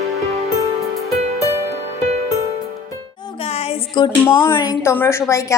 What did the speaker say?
Guys, good morning. তোমরা সবাই।